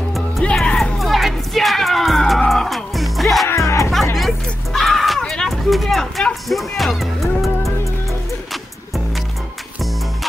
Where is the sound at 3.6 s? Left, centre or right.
Left.